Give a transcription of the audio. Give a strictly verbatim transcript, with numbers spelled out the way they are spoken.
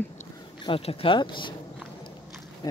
Buttercups.